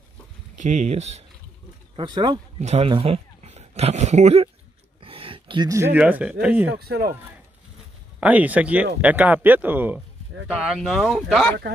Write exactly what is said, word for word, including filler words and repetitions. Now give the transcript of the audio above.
Que isso? Tá com cerol? Tá não. Tá pura. Que desgraça. Aí. Tá com cerol. Aí, isso aqui é carrapeta ou... Tá não, tá?